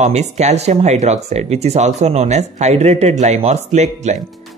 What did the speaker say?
Form is calcium hydroxide, which is also known as hydrated lime or slaked lime.